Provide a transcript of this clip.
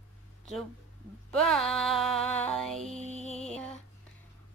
So, bye.